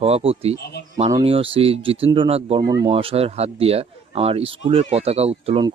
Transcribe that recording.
সভাপতি মাননীয় শ্রী জিতেন্দ্রনাথ বর্মন মহাশয়ের হাত দিয়া আমার স্কুলের পতাকা উত্তোলন।